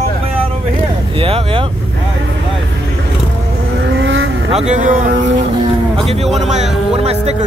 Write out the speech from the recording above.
All the way out over here. Yeah. Nice, nice. I'll give you one of my stickers.